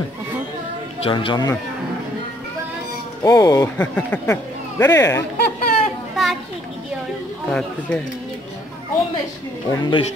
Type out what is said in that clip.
Can canlı. Oo. Nereye? Tatile gidiyorum. Tatile. 15 gün. 15.